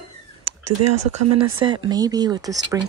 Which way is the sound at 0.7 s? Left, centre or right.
Right.